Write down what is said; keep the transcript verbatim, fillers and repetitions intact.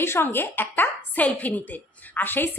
সঙ্গে একটা সেলফি নিতে। আর সেই